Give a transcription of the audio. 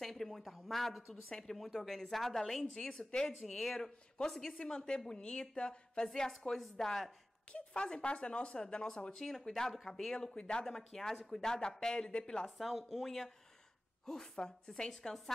Sempre muito arrumado, tudo sempre muito organizado. Além disso, ter dinheiro, conseguir se manter bonita, fazer as coisas que fazem parte da nossa rotina, cuidar do cabelo, cuidar da maquiagem, cuidar da pele, depilação, unha. Ufa, se sente cansada?